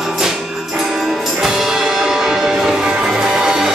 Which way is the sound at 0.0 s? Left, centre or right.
Centre.